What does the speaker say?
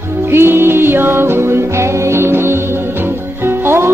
귀여운 애인이.